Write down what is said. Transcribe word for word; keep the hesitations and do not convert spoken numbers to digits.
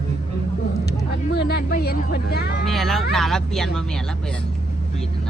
มันมือนั่นไม่เห็นคนจ้า แม่แล้วหนาแล้วเปลี่ยนมาแม่แล้วเปลี่ยนปีนนะ